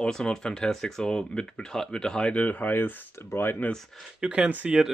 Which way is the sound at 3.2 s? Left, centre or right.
Left.